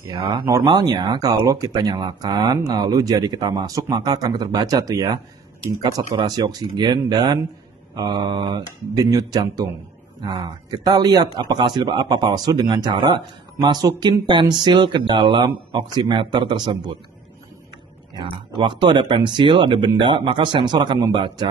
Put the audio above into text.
Ya, normalnya kalau kita nyalakan lalu jari kita masuk maka akan terbaca tuh ya tingkat saturasi oksigen dan denyut jantung. Nah, kita lihat apakah hasil apa palsu dengan cara masukin pensil ke dalam oximeter tersebut. Ya, waktu ada pensil, ada benda, maka sensor akan membaca.